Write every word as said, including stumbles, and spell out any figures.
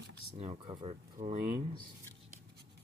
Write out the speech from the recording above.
Snow-covered plains.